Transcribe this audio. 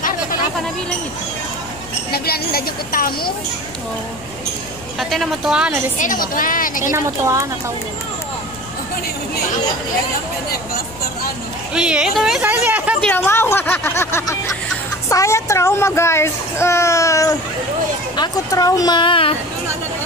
Apa nabilang itu? Nabilang ndak jemput tamu. Oh. Ka tena mo toana di sini. Tena mo toana. Tena mo toana tau. Iya, itu saya tidak mau. Saya trauma, guys. Aku trauma.